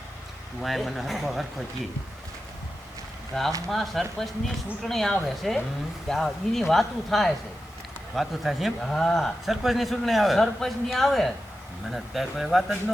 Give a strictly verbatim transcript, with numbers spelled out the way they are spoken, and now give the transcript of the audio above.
તું આ મને હરખો હરખો કી. ગામમાં સરપંચની ચૂંટણી આવે છે, હમ. ત્યાં એની વાતું થાય છે. વાતો થાય છે એમ? હા. સરપંચની ચૂંટણી આવે? સરપંચની આવે. મને તો કાંઈ કોઈ વાત જ ન.